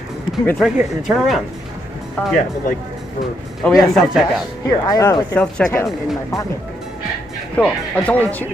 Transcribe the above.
It's right here. Turn around. Yeah, but like for... Oh, we have self-checkout. Here, I have like self-checkout. A 10 in my pocket. Cool. It's only two.